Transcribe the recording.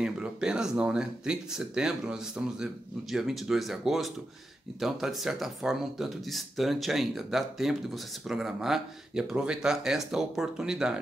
Apenas não, né? 30 de setembro, nós estamos no dia 22 de agosto, então está de certa forma um tanto distante ainda. Dá tempo de você se programar e aproveitar esta oportunidade.